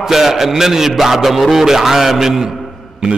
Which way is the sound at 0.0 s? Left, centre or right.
Centre.